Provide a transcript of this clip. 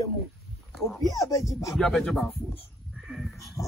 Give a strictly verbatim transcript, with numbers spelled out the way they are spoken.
Obiara bɛgye baako. Obiara bɛgye baako.